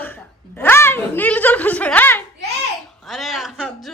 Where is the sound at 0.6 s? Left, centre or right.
Centre.